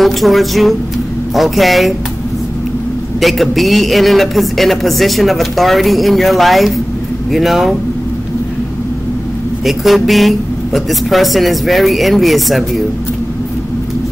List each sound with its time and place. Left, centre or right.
0.0 s a man's voice: centre
3.2 s a man's voice: centre
9.7 s a man's voice: centre